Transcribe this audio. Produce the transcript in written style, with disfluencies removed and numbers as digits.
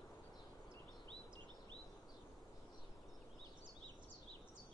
(no speech)